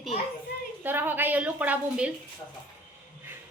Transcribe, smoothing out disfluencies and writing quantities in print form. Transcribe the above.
तर हो काय लुकडा बोंबील.